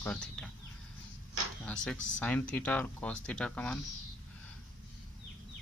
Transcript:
Theta. यहाँ से sine theta और कॉस थीटा का मान।